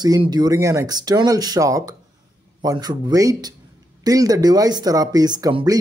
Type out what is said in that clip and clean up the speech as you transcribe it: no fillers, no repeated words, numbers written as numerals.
Seen during an external shock, one should wait till the device therapy is complete.